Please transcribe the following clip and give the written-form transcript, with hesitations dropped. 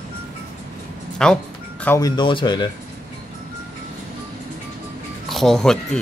เอ้า เข้า Windows เฉยเลย โคตร